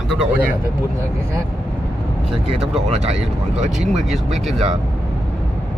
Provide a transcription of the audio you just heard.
Tốc độ nha. Phải buôn sang cái khác. Xe kia tốc độ là chạy khoảng cỡ 90 km/h.